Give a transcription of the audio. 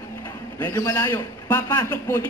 Medyo malayo. Papasok po.